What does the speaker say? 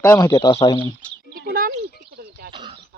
काय माहिती आता असं आहे म्हणून. तिकडून.